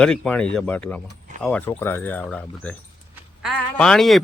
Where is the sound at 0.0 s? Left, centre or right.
Centre.